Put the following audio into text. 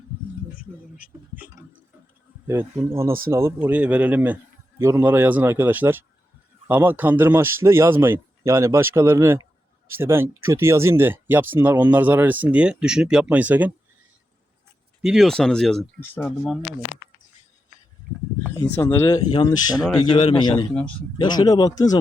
Evet, bunun anasını alıp oraya verelim mi? Yorumlara yazın arkadaşlar. Ama kandırmaçlı yazmayın. Yani başkalarını işte ben kötü yazayım da yapsınlar onlar zarar etsin diye düşünüp yapmayın sakın. Biliyorsanız yazın. İşte duman nerede? İnsanlara yanlış Ben oraya bilgi vermeyin yani. Ya şöyle baktığın zaman.